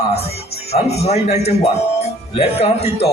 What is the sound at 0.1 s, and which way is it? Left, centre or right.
Speech, left.